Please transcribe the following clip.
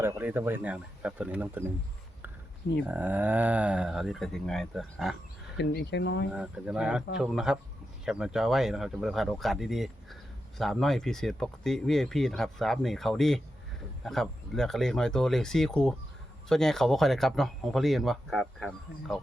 แต่พอดีจะบ่เห็นหยังนะครับ ตัวนี้น้ำตัวหนึ่ง นี่ อันนี้ก็ยังไงตัวอ่ะ เป็นอีกแค่น้อย ก็จะมาชมนะครับ แคปหน้าจอไว้นะครับ จะบ่พลาดโอกาสดีๆ สามน้อยพิเศษปกติ VIP นะครับ สามนี่เขาดีนะครับ เลือกเลขน้อยตัวเลขสี่คู่ ส่วนใหญ่เขาบ่ค่อยได้กลับเนาะ ของพอลี่เห็นบ่ ครับ ครับ เขา